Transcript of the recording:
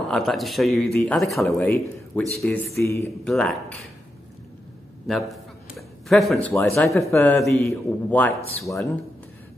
I'd like to show you the other colourway, which is the black. Now, preference-wise, I prefer the white one.